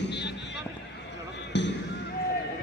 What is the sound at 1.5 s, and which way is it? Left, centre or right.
Basketball bounce, left.